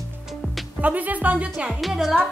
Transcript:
Habisnya selanjutnya, ini adalah